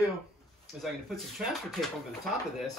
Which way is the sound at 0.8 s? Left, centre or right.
Centre.